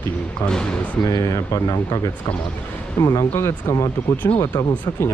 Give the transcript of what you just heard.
ていう感じですね。やっぱ何ヶ月か待って、でも何ヶ月か待って、こっちの方が多分先に。